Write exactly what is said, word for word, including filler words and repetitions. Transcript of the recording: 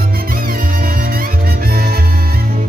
(no speech)